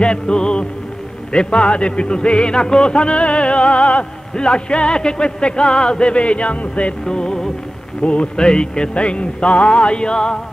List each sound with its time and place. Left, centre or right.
0.0 s music: left
7.1 s music: left